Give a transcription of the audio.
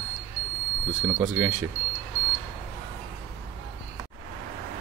Por isso que não conseguiu encher.